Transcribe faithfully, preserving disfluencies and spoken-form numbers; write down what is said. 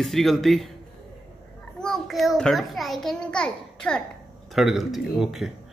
तीसरी गलती, वो के ऊपर साइकिल निकाली। थर्ड थर्ड गलती, ओके।